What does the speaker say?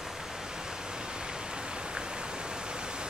(no speech)